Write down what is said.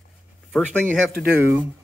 First thing you have to do